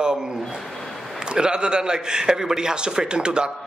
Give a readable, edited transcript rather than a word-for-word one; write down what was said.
Rather than like everybody has to fit into that.